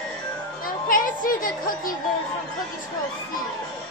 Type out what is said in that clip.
Now credits to the Cookie Worm from Cookie Swirl C.